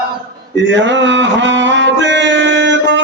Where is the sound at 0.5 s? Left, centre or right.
Right.